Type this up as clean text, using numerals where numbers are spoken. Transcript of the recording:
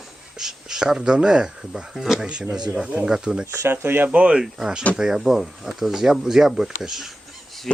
Chardonnay chyba tutaj się nazywa ten gatunek. Chateau Jabol. A, Chateau Jabol. A to z jabłek też.